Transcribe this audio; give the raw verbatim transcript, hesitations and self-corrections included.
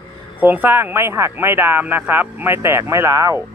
โครงสร้างไม่หักไม่ดามนะครับ ไม่แตกไม่ร้าว